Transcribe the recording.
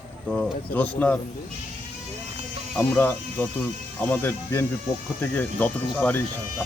তো জ্যোৎস্নার আমরা যত আমাদের বিএনপির পক্ষ থেকে যতটুকু পারি।